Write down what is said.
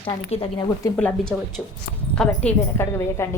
కష్టానికి తగిన గుర్తింపు లభించవచ్చు. కాబట్టి వెనకడుగు వేయకండి.